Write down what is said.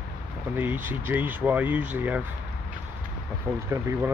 On the ECGs, what I usually have. I thought it was going to be one